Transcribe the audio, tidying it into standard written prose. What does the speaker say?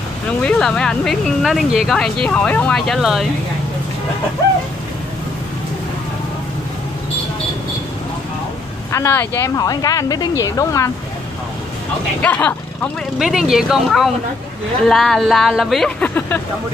Không biết là mấy ảnh biết nói tiếng Việt không, hàng chi hỏi không ai trả lời. Anh ơi cho em hỏi một cái, anh biết tiếng Việt đúng không anh? Không biết tiếng Việt không? Không là biết.